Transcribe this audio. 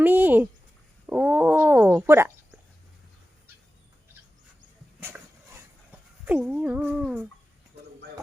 มี โอ้ พุ้นอะ